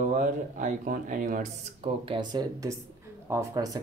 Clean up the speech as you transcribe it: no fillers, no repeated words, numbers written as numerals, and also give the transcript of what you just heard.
Icon animates को कैसे of कर सकते।